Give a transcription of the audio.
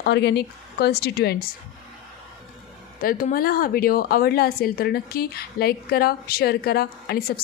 Organic constituents. तर तुम्हाला हा व्हिडिओ आवडला असेल तर नक्की लाईक करा, शेअर करा आणि सबस्क्राईब.